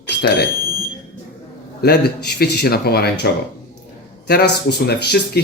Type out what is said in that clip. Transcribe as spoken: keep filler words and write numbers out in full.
cztery. L E D świeci się na pomarańczowo. Teraz usunę wszystkich.